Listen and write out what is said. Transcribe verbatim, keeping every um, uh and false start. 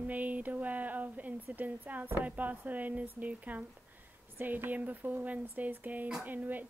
Made aware of incidents outside Barcelona's Nou Camp stadium before Wednesday's game, in which.